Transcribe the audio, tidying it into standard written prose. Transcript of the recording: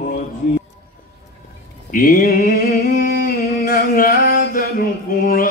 إن هذا القرآن.